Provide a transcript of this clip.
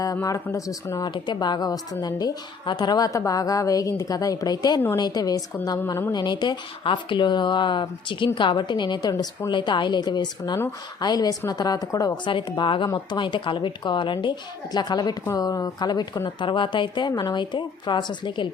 మాడకుండా చూసుకున్న వాటైతే బాగా వస్తుందండి. ఆ తర్వాత బాగా వేగింది కదా, ఇప్పుడైతే నూనె అయితే వేసుకుందాము మనము. నేనైతే half kilo chicken కాబట్టి నేనైతే 2 స్పూన్లు అయితే ఆయిల్ అయితే వేసుకున్నాను. ఆయిల్ వేసుకున్న తర్వాత కూడా ఒకసారి అయితే బాగా మొత్తం అయితే కలబెట్టుకోవాలండి. ఇట్లా కలబెట్టుకున్న తర్వాత అయితే మనమైతే ప్రాసెస్లోకి.